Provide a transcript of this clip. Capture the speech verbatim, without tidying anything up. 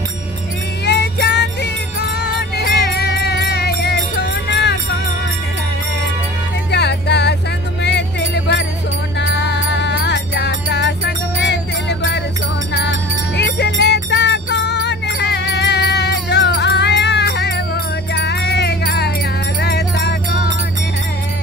ये चांदी कौन है, ये सोना कौन है, जाता संग में तिल भर सोना, जाता संग में तिल भर सोना, इस लेता कौन है, जो आया है वो जाएगा, यहाँ रहता कौन है।